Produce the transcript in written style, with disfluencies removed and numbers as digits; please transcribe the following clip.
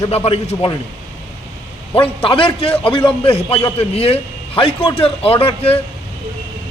সে ব্যাপারে কিছু বলেনি, বরং তাদেরকে অবিলম্বে হেফাজতে নিয়ে হাইকোর্টের অর্ডারকে।